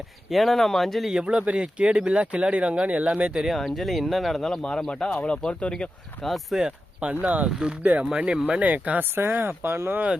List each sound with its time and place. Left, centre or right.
0.3 s speech: centre
1.1 s speech: right
3.4 s speech: centre
5.2 s speech: centre
6.2 s speech: centre
6.6 s speech: centre
7.1 s speech: right
9.1 s speech: right